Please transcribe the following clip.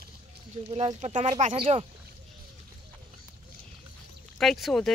જો પેલા તમારી પાછળ જો. કંઈક શોધે.